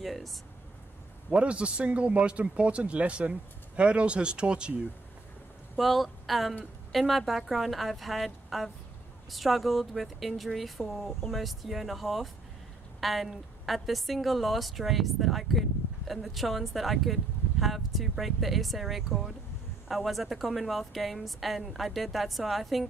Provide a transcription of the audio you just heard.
Years. What is the single most important lesson hurdles has taught you? Well, in my background, I've struggled with injury for almost a year and a half, and at the single last race that I could, and the chance that I could have to break the SA record, was at the Commonwealth Games, and I did that. So I think